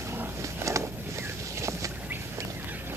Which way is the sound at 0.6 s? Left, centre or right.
Right.